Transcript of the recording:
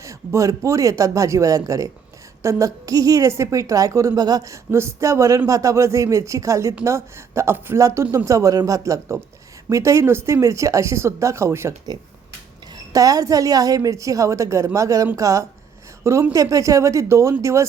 भरपूर येतात भाजीवाल्यांकडे. तर नक्की ही रेसिपी ट्राय करून बघा. नुसत्या वरण भातावर जरी मिरची खाल्लीत ना तर अफलातून तुमचा वरण भात लागतो. मी तर ही नुसती मिरची अशीसुद्धा खाऊ शकते. तयार झाली आहे मिरची. हवं तर गरमागरम खा. रूम टेम्परेचरवरती 2 दिवस.